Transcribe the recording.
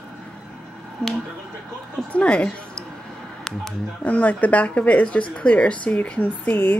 It's nice. And like the back of it is just clear so you can see.